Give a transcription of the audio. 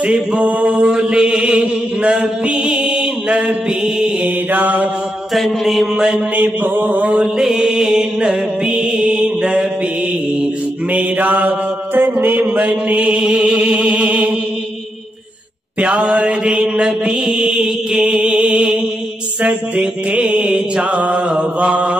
बोले नबी नबीरा तन मन बोले नबी नबी मेरा तन मने। प्यारे नबी के सदके जावा।